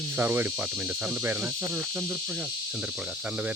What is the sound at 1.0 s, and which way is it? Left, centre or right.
Speech, right.